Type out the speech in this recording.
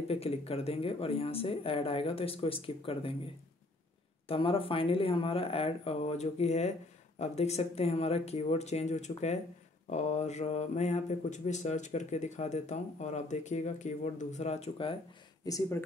पे क्लिक कर देंगे और यहाँ से ऐड आएगा तो इसको स्किप कर देंगे। तो हमारा फाइनली हमारा ऐड जो कि है आप देख सकते हैं हमारा कीवर्ड चेंज हो चुका है। और मैं यहाँ पे कुछ भी सर्च करके दिखा देता हूँ और आप देखिएगा कीवर्ड दूसरा आ चुका है। इसी प्रकार।